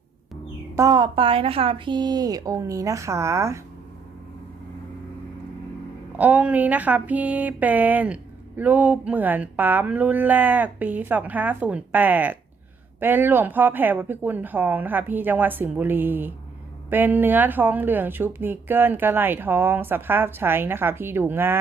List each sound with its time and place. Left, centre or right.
0.8 s speech: centre
6.1 s speech: centre